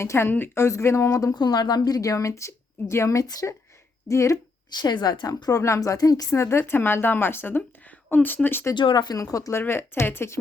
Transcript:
Kendi özgüvenim olmadığım konulardan biri geometri, diğeri şey zaten problem zaten. İkisine de temelden başladım. Onun dışında işte coğrafyanın kodları ve TYT.